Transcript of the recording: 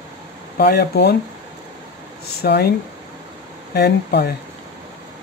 pi upon sine n pi.